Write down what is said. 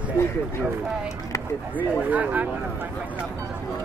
Speakers use. It's really, really loud.